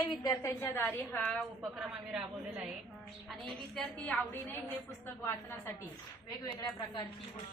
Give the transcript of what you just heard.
विद्यार्थ्यांच्या दारी हा उपक्रम आम्ही राबवलेला आहे आणि विद्यार्थी आवडीने हे पुस्तक वाचण्यासाठी वेगवेगळ्या प्रकारची.